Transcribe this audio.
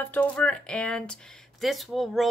Left over, and this will roll.